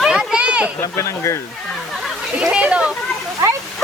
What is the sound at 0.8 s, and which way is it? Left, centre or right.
Speech, left.